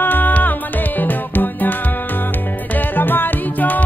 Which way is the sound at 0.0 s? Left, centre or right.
Left.